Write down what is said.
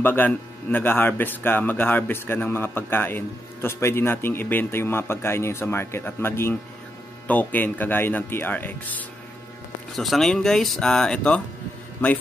Kumbaga, nag-harvest ka, mag-harvest ka ng mga pagkain. Tapos pwede nating ibenta yung mga pagkain niya sa market at maging token kagaya ng TRX. So sa ngayon guys, ito, may